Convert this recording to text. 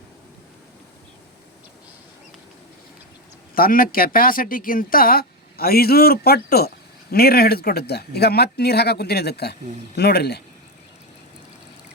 ತನ್ನ ಕೆಪಾಸಿಟಿಗಿಂತ 500 ಪಟ್ಟು ನೀರನ್ನ ಹಿಡಿದುಕೊಡುತ್ತೆ. ಈಗ ಮತ್ತೆ ನೀರು ಹಾಕಕ್ ಕುಂತೀನಿ ಇದಕ್ಕೆ, ನೋಡ್ರಿ ಇಲ್ಲಿ.